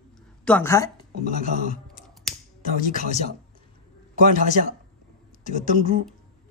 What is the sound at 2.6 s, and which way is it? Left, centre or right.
Speech, left.